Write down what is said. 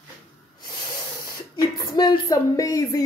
It smells amazing.